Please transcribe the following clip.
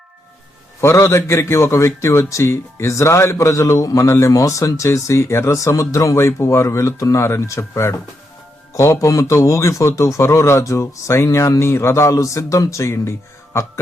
ఫరో దగ్గరికి ఒక వ్యక్తి వచ్చి, ఇజ్రాయెల్ ప్రజలు మనల్ని మోసం చేసి ఎర్ర సముద్రం వైపు వారు వెళుతున్నారని చెప్పాడు. కోపముతో ఊగిపోతూ ఫరో రాజు, సైన్యాన్ని, రథాలు సిద్ధం చేయండి.